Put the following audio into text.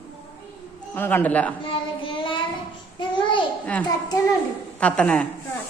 ഒന്നും കണ്ടില്ല. ഞങ്ങളെ തട്ടനുണ്ട്. തത്തനെ.